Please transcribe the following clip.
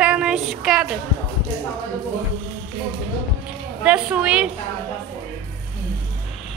Na escada. Da Suíça.